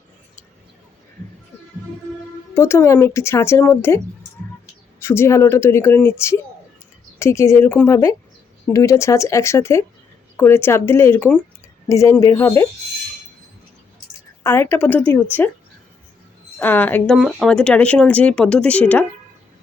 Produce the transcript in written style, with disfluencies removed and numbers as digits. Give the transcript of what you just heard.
প্রথমে আমি একটি ছাঁচের মধ্যে সুজি হালুয়াটা তৈরি করে নিচ্ছি। ঠিক এই যে এরকমভাবে দুইটা ছাঁচ একসাথে করে চাপ দিলে এরকম ডিজাইন বের হবে। আরেকটা পদ্ধতি হচ্ছে একদম আমাদের ট্র্যাডিশনাল যে পদ্ধতি সেটা।